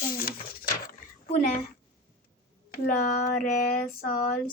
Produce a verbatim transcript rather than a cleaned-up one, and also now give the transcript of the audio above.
Bu ne? La, re, sol.